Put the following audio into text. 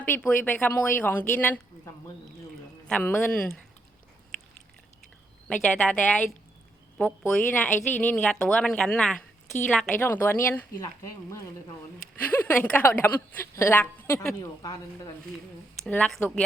พี่ปุ๋ยไปขโมยของกินนั้น มันทำมึนไม่รู้เรื่อง ทำมึน ไม่ใจตาแต่ไอ้ ปกปุ๋ยนะไอ้ซี่นินกับตัวมันกันนะขี้ลักไอ้ท้องตัวเนียน อีหลักแค่เมื่อกันเลยตอนนี้ ไอ้ก้าวดำลัก ถ้ามีโอกาสนั้นไปทันทีเลย ลักสุก